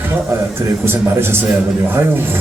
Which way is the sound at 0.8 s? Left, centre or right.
Right.